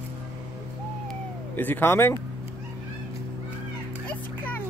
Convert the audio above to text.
Is he coming? It's coming.